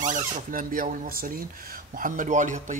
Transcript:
على أشرف الأنبياء والمرسلين محمد وآله الطيبين.